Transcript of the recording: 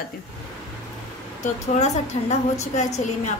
तो थोड़ा सा ठंडा हो चुका है, चलिए मैं।